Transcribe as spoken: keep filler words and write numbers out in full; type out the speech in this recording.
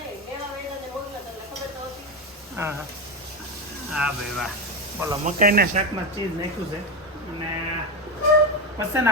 હા હા હા ભાઈ વાહ. બોલો, મકાઈના શાકમાં ચીઝ નાખ્યું છે અને પછી.